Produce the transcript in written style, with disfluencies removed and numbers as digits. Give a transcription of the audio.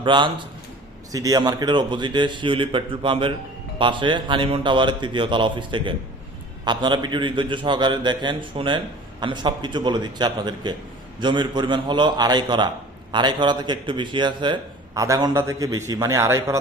Branch সিডিয়া মার্কেটের অপোজিটে শিউলি petrol পাম্পের পাশে হানিমুন টাওয়ারের তৃতীয় তলা অফিস থেকে। আপনারা ভিডিওটি ধৈর্য সহকারে দেখেন, শুনেন, আমি সব কিছু বলে দিচ্ছি আপনাদেরকে। জমির পরিমাণ হলো 2.5 করা, 2.5 করা থেকে একটু বেশি আছে, আধা ঘন্টা থেকে বেশি, মানে 2.5 করা।